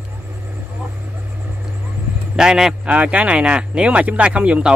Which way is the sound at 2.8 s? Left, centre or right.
Right.